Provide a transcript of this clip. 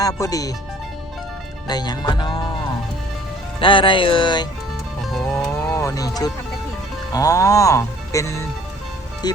พอดี ได้หยังมาน้อ ได้อะไรเอ่ย โอ้โห นี่ชุด ทำกฐิน อ๋อ เป็นที่